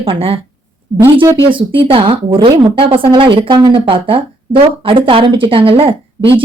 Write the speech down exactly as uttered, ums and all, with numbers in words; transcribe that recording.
பண்ண? பிஜேபிய சுத்தி தான் ஒரே முட்டா பசங்களா இருக்காங்கன்னு பார்த்தா, தோ அடுத்து ஆரம்பிச்சிட்டாங்கல்ல. பிஜே.